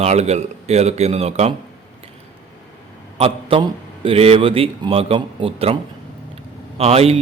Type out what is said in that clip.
നാളുകൾ ഏതൊക്കെയെന്ന് നോക്കാം. അത്തം, രേവതി, മകം, ഉത്രം, ആയില്യം.